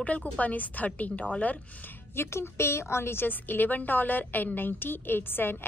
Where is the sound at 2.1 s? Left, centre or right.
Left.